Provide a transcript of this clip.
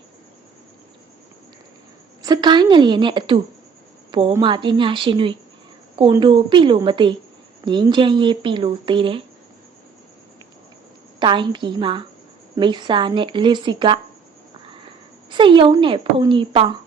စကိုင်းငလျင်နဲ့အတူဘောမပညာရှင်တွေကွန်ဒိုပိလို့မသေးငြိမ်းချမ်းရေးပိလို့သေးတယ်။တိုင်းပြည်မှာမိစ္ဆာနဲ့လစ်စီကစိတ်ယုံနဲ့ဘုန်းကြီးပေါင်း။